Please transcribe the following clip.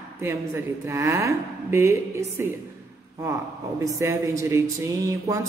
Temos a letra A, B e C. Ó, observem direitinho quantos